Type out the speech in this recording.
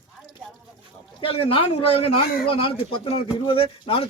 கேளுங்க. 400 ரூபாய்ங்க, 400 ரூபா, 410, 420, 400.